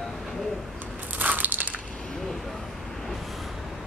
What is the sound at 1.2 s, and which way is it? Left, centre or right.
Crushing, right.